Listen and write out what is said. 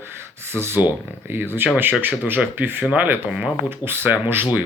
сезону. І, звичайно, що якщо ти вже в півфіналі, то, мабуть, усе можливо.